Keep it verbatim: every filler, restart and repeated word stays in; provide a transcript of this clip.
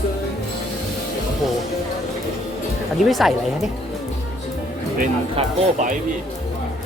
โอ้โห อันนี้ไม่ใส่อะไรฮะเนี่ย เป็น cargo bike พี่